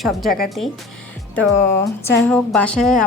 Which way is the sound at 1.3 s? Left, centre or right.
Centre.